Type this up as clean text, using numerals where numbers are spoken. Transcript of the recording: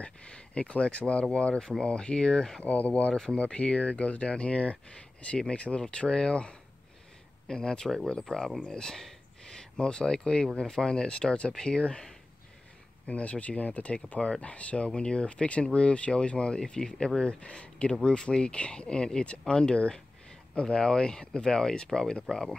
It collects a lot of water from all here, all the water from up here goes down here. You see it makes a little trail, and that's right where the problem is. Most likely we're going to find that it starts up here, and that's what you're going to have to take apart. So when you're fixing roofs, you always want to, if you ever get a roof leak and it's under a valley, the valley is probably the problem.